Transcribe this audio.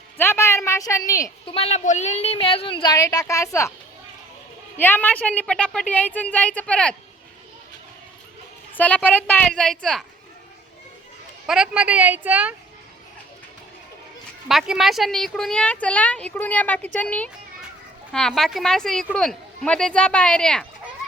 जा बाहेर माशांनी. तुम्हाला बोललेलं नाही मी अजून जाळे टाका असं. या माशांनी पटापट यायचं आणि जायचं परत. चला, परत बाहेर जायचं, परत मध्ये यायचं. बाकी माशांनी इकडून या. चला, इकडून या बाकीच्यांनी. हां, बाकी मासे इकडून मध्ये जा, बाहेर या.